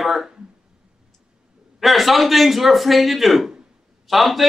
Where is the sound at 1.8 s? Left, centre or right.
Centre.